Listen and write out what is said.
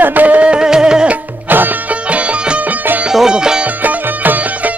दे। तो।